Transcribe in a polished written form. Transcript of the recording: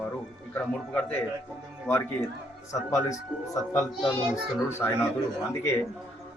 వారు ఇక్కడ ముడుపు కడితే వారికి సత్ఫలితాలు ఇస్తున్నారు సాయినాథుడు. అందుకే.